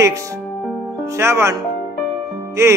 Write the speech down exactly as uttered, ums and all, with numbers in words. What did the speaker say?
Six, seven, eight.